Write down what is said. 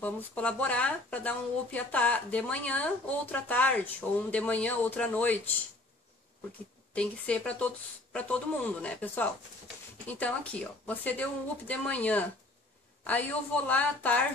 Vamos colaborar para dar um up de manhã, outra tarde, ou um de manhã, outra noite. Porque tem que ser para todos, para todo mundo, né, pessoal? Então, aqui, ó, você deu um up de manhã. Aí eu vou lá à tarde.